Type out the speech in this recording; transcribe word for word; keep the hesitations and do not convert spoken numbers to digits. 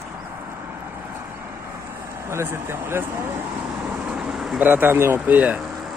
Mana ham olyapsizmi? Братан ni opa.